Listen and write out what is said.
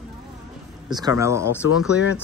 Is Carmela also on clearance?